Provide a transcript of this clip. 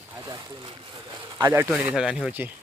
आज आठवणीने सगळ्यांनी होची.